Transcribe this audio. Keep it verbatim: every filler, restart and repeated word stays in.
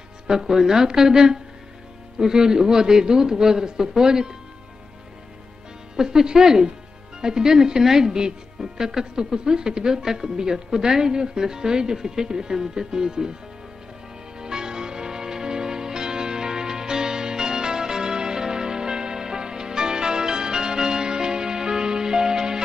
Спокойно. А вот когда уже годы идут, возраст уходит, постучали, а тебе начинает бить. Вот так как стук услышишь, а тебе вот так бьет. Куда идешь, на что идешь, и что тебе там идет, неизвестно.